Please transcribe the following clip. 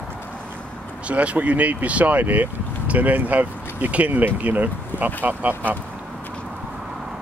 So that's what you need beside it to then have your kindling, you know, up, up, up, up.